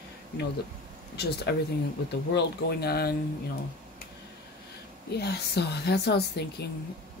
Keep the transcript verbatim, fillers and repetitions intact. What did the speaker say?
You know, the just everything with the world going on, you know. Yeah, so that's what I was thinking.